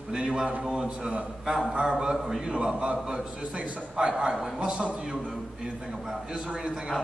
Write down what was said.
But then you wind up going to Fountain Powerboat, or you know about boats. Just think, all right, Wayne, what's something you don't know anything about? Is there anything out